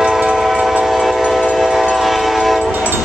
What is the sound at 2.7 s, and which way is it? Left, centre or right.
Train, right.